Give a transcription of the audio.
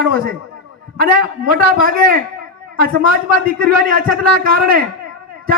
છે. અને મોટા ભાગે આ સમાજમાં દીકરીઓની અછતના કારણે.